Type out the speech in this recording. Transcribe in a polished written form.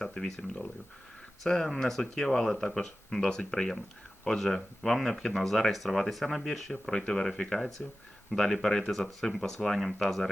8 доларів. Це не суттєво, але також досить приємно. Отже, вам необхідно зареєструватися на біржі, пройти верифікацію, далі перейти за цим посиланням та зареєструватися.